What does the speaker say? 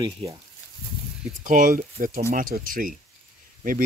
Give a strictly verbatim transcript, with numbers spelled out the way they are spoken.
Here. It's called the tomato tree. Maybe.